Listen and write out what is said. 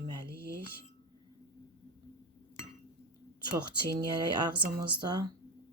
Yeməliyik. Çox çiynəyərək ağzımızda.